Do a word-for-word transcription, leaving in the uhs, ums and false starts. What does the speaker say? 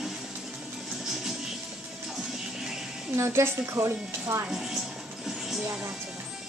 No, just recording quiet. Yeah, that's what I.